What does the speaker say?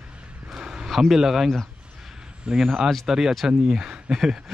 हम भी लगाएंगे, लेकिन आज तारीख अच्छा नहीं है।